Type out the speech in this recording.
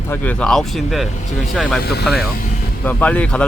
타기 위해서 9시인데 지금 시간이 많이 부족하네요. 일단 빨리 가달라.